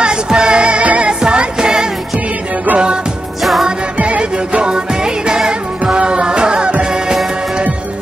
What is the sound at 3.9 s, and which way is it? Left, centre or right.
Music, right.